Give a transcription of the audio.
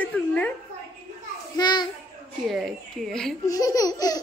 तुमने? हाँ। किया है, किया है।